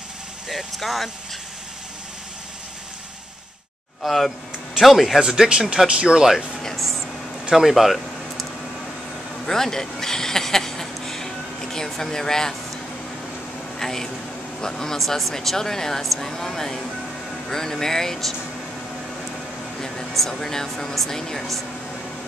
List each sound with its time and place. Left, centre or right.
0.5 s speech: centre
4.0 s speech: centre
5.2 s speech: centre
6.8 s a sound: centre
9.5 s a sound: centre
13.7 s speech: centre
20.2 s speech: centre